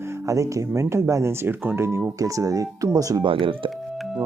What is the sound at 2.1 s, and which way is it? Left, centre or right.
Speech, right.